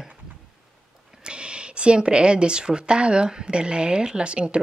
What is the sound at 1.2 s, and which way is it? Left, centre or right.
Speech, right.